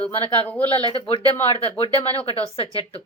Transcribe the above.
మనకు ఆ ఊర్లలో అయితే బొడ్డెమ్మ ఆడతారు. బొడ్డెమ్మ అని ఒకటి వస్తుంది చెట్టు.